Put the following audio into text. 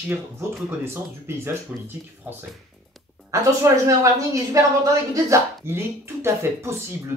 Votre connaissance du paysage politique français. Attention, là je mets un warning, il est super important d'écouter ça. Il est tout à fait possible.